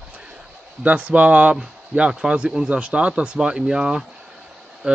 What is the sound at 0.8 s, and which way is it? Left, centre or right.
Speech, right.